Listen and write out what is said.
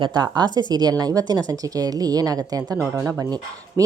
ಆಸೆ ಸೀರಿಯಲ್ನ ಇವತ್ತಿನ ಸಂಚಿಕೆಯಲ್ಲಿ ಏನಾಗುತ್ತೆ ಅಂತ ನೋಡೋಣ ಬನ್ನಿ.